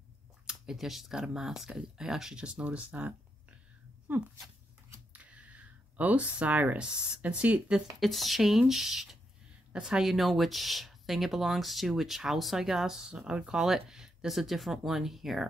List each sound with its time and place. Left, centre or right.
0.5 s speech: centre
2.4 s speech: centre
4.1 s speech: right
5.1 s a sound: right
6.8 s speech: centre
8.0 s speech: centre